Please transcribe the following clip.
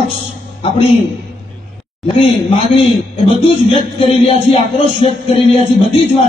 આપણી લાગણી, માગણી એ બધું જ વ્યક્ત કરી રહ્યા છીએ, આક્રોશ વ્યક્ત કરી રહ્યા છીએ, બધી જ વાત.